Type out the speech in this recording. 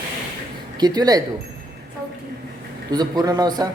कितवीला आहे तू? चौथी. तुझं पूर्ण नाव सांग.